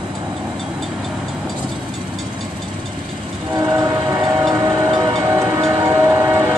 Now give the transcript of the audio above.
(no speech)